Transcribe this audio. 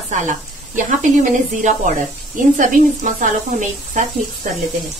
मसाला, यहाँ पे लिए मैंने जीरा पाउडर। इन सभी मसालों को हम एक साथ मिक्स कर लेते हैं।